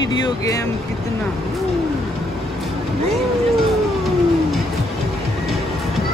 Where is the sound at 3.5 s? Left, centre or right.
Centre.